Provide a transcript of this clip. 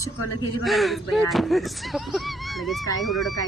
शिकवलं गेली बघा लगेच बाई आली. लगेच काय हुरड काय.